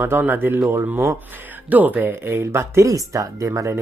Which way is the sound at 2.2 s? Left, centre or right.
Right.